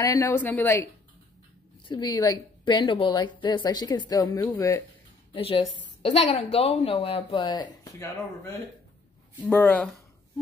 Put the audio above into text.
I didn't know it was gonna be like, to be like bendable like this. Like she can still move it. It's just, it's not gonna go nowhere, but. She got over, babe. Bruh.